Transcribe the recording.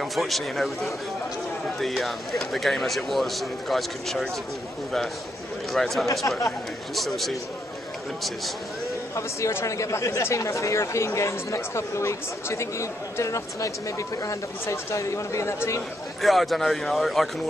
Unfortunately, you know, with the game as it was, and the guys couldn't show all their great talents, but you can still see glimpses. Obviously, you're trying to get back in the team now for the European Games in the next couple of weeks. Do you think you did enough tonight to maybe put your hand up and say today that you want to be in that team? Yeah, I don't know. You know, I can all.